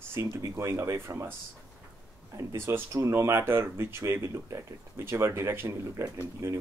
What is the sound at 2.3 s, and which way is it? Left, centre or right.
Speech, right.